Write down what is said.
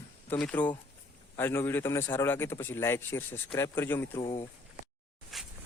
તો મિત્રો, આજનો વિડીયો તમને સારો લાગે તો પછી like, share, subscribe કરજો મિત્રો.